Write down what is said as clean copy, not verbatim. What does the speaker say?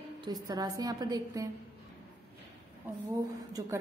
तो इस तरह से यहाँ पर देखते हैं। और वो जो।